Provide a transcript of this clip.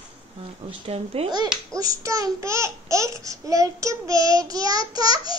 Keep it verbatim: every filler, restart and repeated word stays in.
हाँ, उस टाइम पे उस टाइम पे एक लड़की भेड़िया था।